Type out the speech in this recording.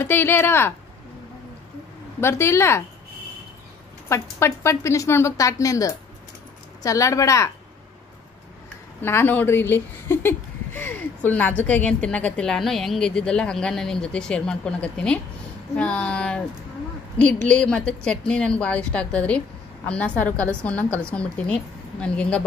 ಬರ್ತೆ ಇಲ್ಲೇ ಇರವ, ಬರ್ತಿ ಇಲ್ಲ? ಪಟ್ ಪಟ್ ಪಟ್ ಫಿನಿಶ್ ಮಾಡ್ಬೇಕು ತಾಟ್ನಿಂದ, ಚಲ್ಲಾಡ್ಬೇಡ. ನಾ ನೋಡ್ರಿ ಇಲ್ಲಿ ಫುಲ್ ನಾಜೂಕಾಗಿ ಏನು ತಿನ್ನಕತ್ತಿಲ್ಲ ನಾನು, ಹೆಂಗೆ ಇದ್ದಿದ್ದಲ್ಲ ಹಂಗೆ ನಾನು ನಿಮ್ಮ ಜೊತೆ ಶೇರ್ ಮಾಡ್ಕೊಳಕತ್ತೀನಿ. ಇಡ್ಲಿ ಮತ್ತು ಚಟ್ನಿ ನನ್ಗೆ ಭಾಳ ಇಷ್ಟ ಆಗ್ತದೆ ರೀ. ಅನ್ನ ಸಾರು ಕಲಸ್ಕೊಂಡಂಗೆ ಕಲಸ್ಕೊಂಡ್ಬಿಡ್ತೀನಿ ನನ್ಗೆ ಹೆಂಗೆ.